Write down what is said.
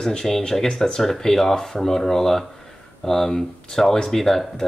Doesn't change. I guess that sort of paid off for Motorola to always be that